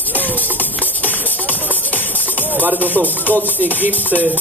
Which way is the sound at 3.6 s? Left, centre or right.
Right.